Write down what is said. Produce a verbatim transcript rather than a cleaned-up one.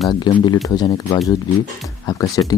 Game delete हो जाने के बावजूद भी आपका सेटिंग।